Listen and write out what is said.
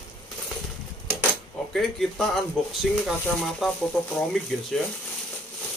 Oke, kita unboxing kacamata fotokromik guys ya.